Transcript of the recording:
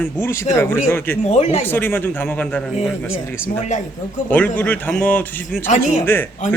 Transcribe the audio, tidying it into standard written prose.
모르시더라고요. 그래서 이렇게 몰라요. 목소리만 좀 담아간다는 걸 말씀드리겠습니다. 몰라요. 그분들은. 얼굴을 담아 주시면 참 아니요. 좋은데. 아니요.